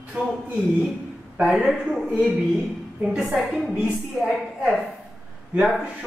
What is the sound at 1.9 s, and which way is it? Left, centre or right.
A woman's voice, centre.